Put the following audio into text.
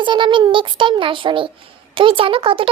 যেন আমি next time না শুনি। তুমি জানো কতটা।